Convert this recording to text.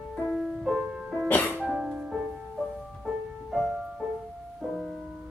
(no speech)